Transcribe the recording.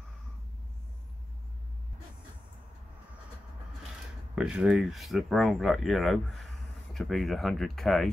Which leaves the brown, black, yellow to be the 100k.